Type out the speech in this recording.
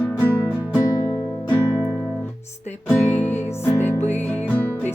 Степи, степи.